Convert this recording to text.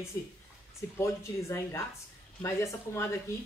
Se pode utilizar em gatos, mas essa pomada aqui.